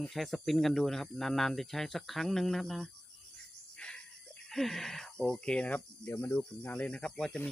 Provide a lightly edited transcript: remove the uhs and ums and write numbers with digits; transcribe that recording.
ใช้สปินกันดูนะครับ นานๆจะใช้สักครั้งหนึ่งนะครับนะ โอเคนะครับ เดี๋ยวมาดูผลงานเลยนะครับ ว่าจะมี